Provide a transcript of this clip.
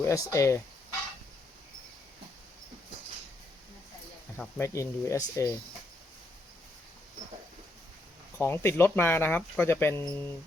USA นะครับ Made in USA ของติดรถมานะครับ ก็จะเป็น